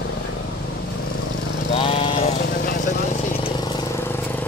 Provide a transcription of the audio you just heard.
Wow.